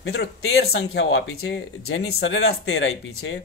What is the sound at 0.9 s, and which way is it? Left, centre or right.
Speech, left.